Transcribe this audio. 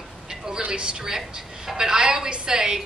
overly strict. But I always say,